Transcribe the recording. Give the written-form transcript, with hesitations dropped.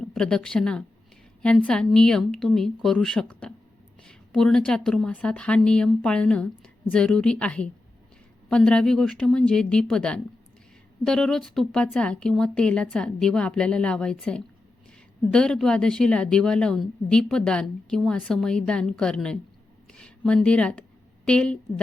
प्रदक्षिणा यांचा नियम तुम्ही करू शकता. पूर्ण चातुर्मासात हा नियम पाळणं जरुरी आहे. 15वी गोष्ट म्हणजे दीपदान. दररोज तुपाचा किंवा तेलाचा दिवा आपल्याला लावायचा आहे. दर द्वादशीला दिवा लावून दीपदान किंवा समईदान करणे. मंदिरात तेल.